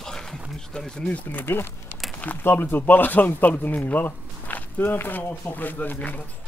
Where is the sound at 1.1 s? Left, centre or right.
Left.